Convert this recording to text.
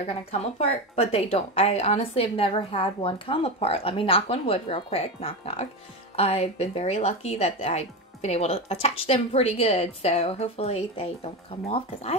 They're gonna come apart, but they don't. I honestly have never had one come apart. Let me knock on wood real quick. Knock, knock. I've been very lucky that I've been able to attach them pretty good. So hopefully they don't come off because I